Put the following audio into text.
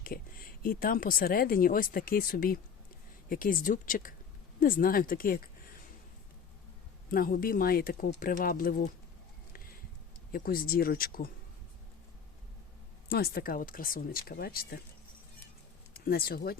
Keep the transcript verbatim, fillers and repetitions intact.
І там посередині ось такий собі якийсь дзюбчик, не знаю, такий, як на губі має таку привабливу якусь дірочку. Ось така от красунечка, бачите? На сьогодні.